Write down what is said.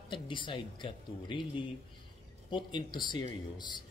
Nag-decide ka to really put into serious.